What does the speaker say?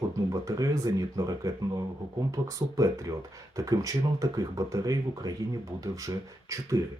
Одну батарею зенітно-ракетного комплексу «Петріот». Таким чином, таких батарей в Україні буде вже 4.